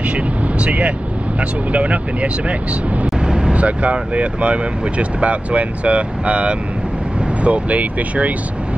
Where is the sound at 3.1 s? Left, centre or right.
Centre.